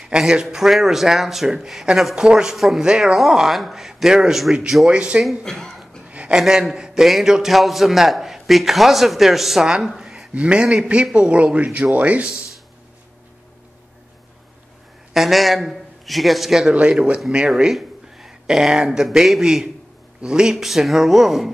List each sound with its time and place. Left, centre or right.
0.0 s a man's voice: centre
2.5 s a man's voice: centre
5.4 s speech: centre
6.0 s a sound: right
6.3 s a man's voice: centre
9.9 s gasp: centre
10.3 s a man's voice: right
15.1 s a man's voice: centre
17.5 s a sound: centre
19.0 s a man's voice: centre